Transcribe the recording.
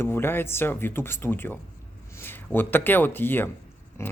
Додається в YouTube Studio. От таке от є.